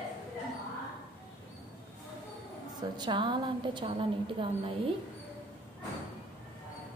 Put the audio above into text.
So చాలా అంటే చాలా నీట్గా ఉన్నాయి.